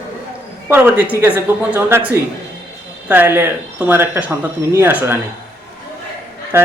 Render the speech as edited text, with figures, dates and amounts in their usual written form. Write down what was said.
পরবর্তী ঠিক আছে, গোপন যখন রাখছি তাহলে তোমার একটা সন্তান তুমি নিয়ে আসো এখানে।